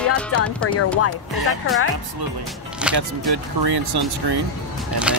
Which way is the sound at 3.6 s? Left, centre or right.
Right.